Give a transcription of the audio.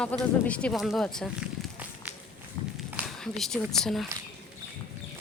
আপাতত বৃষ্টি বন্ধ আছে, বৃষ্টি হচ্ছে না।